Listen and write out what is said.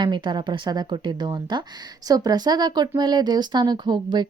ಈ ಥರ ಪ್ರಸಾದ ಕೊಟ್ಟಿದ್ದು ಅಂತ. ಸೊ ಪ್ರಸಾದ ಕೊಟ್ಮೇಲೆ ದೇವಸ್ಥಾನಕ್ಕೆ ಹೋಗಬೇಕು.